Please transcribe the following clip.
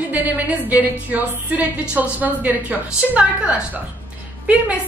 Denemeniz gerekiyor. Sürekli çalışmanız gerekiyor. Şimdi arkadaşlar, bir